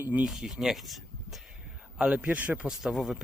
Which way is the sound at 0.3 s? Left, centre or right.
Centre.